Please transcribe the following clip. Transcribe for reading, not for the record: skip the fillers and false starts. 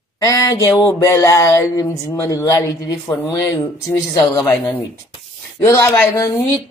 Hein, gen Robert la, m di m rale telefòn mwen, ti mesye sa yo travay nan nwit. Yo travay nan nwit.